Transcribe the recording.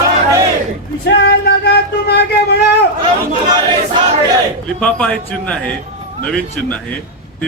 विशाल दादा, तुम आगे बढ़ो. लिफाफा हे चिन्ह आहे, नवीन चिन्ह आहे ते.